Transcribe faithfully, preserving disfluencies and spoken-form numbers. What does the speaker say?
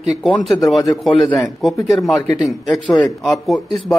कि कौन से दरवाजे खोले जाएं। Copy care marketing एक सौ एक आपको इस बारे।